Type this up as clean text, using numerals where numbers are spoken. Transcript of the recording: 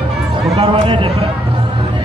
Okarwa nete.